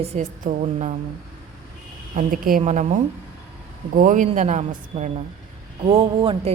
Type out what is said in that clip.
చేసేస్తూ ఉన్నాము. అందుకే మనము గోవిందనామస్మరణ. గోవు అంటే